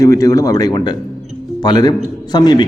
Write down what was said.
ആക്ടിവിറ്റികളും അവിടെയുണ്ട്. പലരും സമീപിക്കും.